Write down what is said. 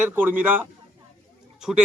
কর্মীরা ছুটে।